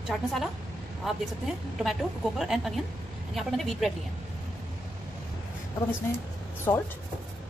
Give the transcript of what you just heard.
चाट मसाला आप देख सकते हैं, tomato, cucumber and onion. And यहाँ पर मैंने वीट ब्रेड ली है। अब हम इसमें सॉल्ट।